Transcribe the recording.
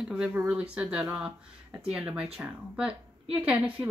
I've ever really said that at the end of my channel, but you can if you